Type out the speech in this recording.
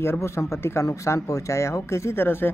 अरबों संपत्ति का नुकसान पहुंचाया हो, किसी तरह से।